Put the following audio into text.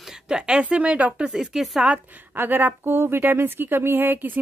तो ऐसे में डॉक्टर्स इसके साथ अगर आपको विटामिन की कमी है, किसी